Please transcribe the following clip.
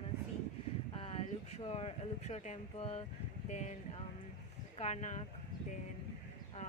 Varanasi, Luxor Temple, then Karnak, then